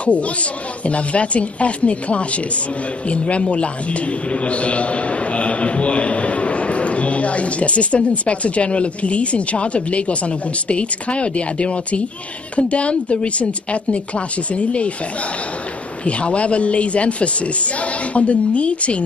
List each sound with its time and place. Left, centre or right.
0.0 s a man's voice: left
16.1 s a man's voice: left